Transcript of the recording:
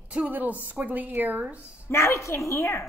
Two little squiggly ears. Now he can hear.